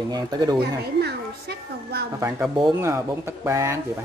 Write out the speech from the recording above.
Ngang tới cái đuôi ha. Bảy màu sắc cầu vồng. Nó khoảng cả 4 tấc 3 anh chị bạn.